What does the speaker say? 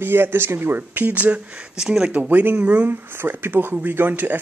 Be at. This is gonna be where pizza. This is gonna be like the waiting room for people who be going to.